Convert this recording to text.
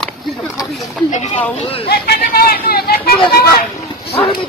Diam kau, diam, diam kau. Kopen bawa tu, kopen bawa.